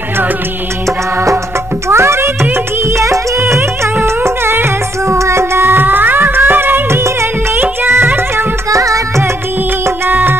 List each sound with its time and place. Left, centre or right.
1.9 s music: right
8.6 s music: right
10.0 s music: right